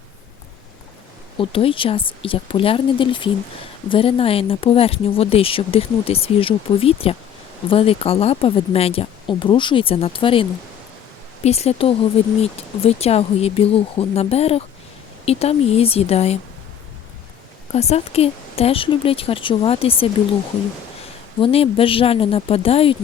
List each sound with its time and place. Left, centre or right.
1.4 s speech: left
11.4 s speech: left
17.7 s speech: left
21.4 s speech: left